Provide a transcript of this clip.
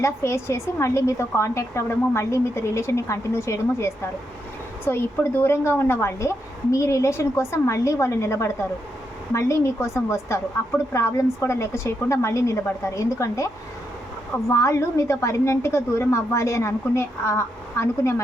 Face చేసి మళ్ళీ మీతో కాంటాక్ట్ అవ్వడము, మళ్ళీ మీతో రిలేషన్ని కంటిన్యూ చేయడము చేస్తారు. సో ఇప్పుడు దూరంగా ఉన్న వాళ్ళే మీ రిలేషన్ కోసం మళ్ళీ వాళ్ళు నిలబడతారు, మళ్ళీ మీకోసం వస్తారు. అప్పుడు ప్రాబ్లమ్స్ కూడా లెక్క చేయకుండా మళ్ళీ నిలబడతారు. ఎందుకంటే వాళ్ళు మీతో పర్మనెంట్గా దూరం అవ్వాలి అని అనుకునే.